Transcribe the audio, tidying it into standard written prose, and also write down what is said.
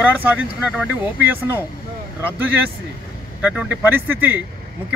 పోరాడి సాధించుకున్నటువంటి ఓపీఎస్ను రద్దు చేసేటటువంటి పరిస్థితి.